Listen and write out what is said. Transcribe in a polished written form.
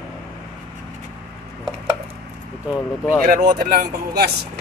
Ito, lutuan. Mineral water lang ang panghugas.